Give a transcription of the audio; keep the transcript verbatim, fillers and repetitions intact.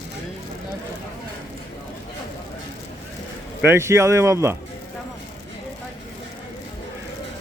Ben şeyi alayım abla.